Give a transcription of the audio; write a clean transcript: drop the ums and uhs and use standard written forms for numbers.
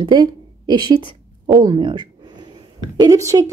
De eşit olmuyor. Elips şekli.